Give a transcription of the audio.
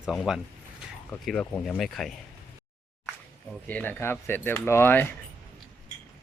2 วัน ก็คิดว่าคงยังไม่ไข่ โอเคนะครับ เสร็จเรียบร้อย